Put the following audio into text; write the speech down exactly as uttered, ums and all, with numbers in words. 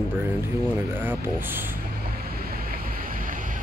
Brand. He wanted apples.